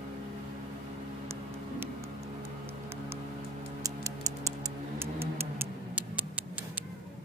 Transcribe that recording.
(no speech)